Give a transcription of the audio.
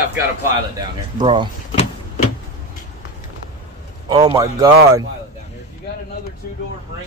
I've got a Pilot down here. Bro. Oh my God. Pilot down here. If you got another two-door, bring